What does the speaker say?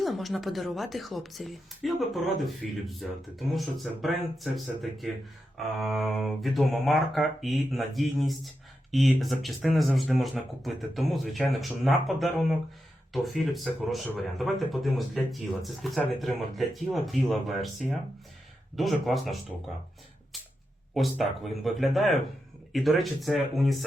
Можна подарувати хлопцеві? Я би порадив Philips взяти, тому що це бренд, це все-таки відома марка і надійність, і запчастини завжди можна купити. Тому, звичайно, якщо на подарунок, то Philips — це хороший варіант. Давайте подивимось для тіла. Це спеціальний тример для тіла, біла версія. Дуже класна штука. Ось так він виглядає. І, до речі, це унісекс.